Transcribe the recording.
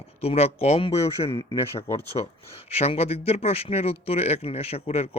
তোমরা কম বয়সে নেশা করছো? সাংবাদিকদের প্রশ্নের উত্তরে এক নেশাখোরের।